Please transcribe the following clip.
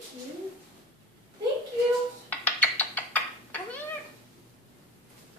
Thank you. Thank you. Come here.